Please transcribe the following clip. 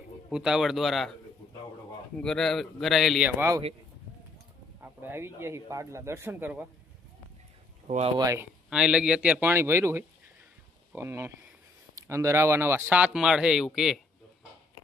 ભૂતાવળ દ્વારા ગરાયેલી આ વાવ છે. આપણે આવી ગયા છીએ પાડલા દર્શન કરવા. વાહ વાહ, અહીં લગી અત્યારે પાણી ભર્યું છે, પણ અંદર આવા નવા 7 માળ છે એવું કે.